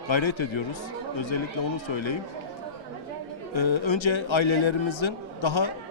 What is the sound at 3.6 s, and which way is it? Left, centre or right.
A man's voice, left.